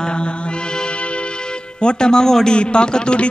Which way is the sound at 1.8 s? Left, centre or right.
Left.